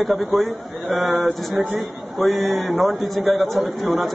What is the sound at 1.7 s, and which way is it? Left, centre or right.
Speech, right.